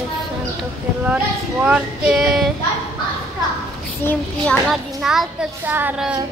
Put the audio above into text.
Sunt ochelari foarte simpli, am luat din altă țară.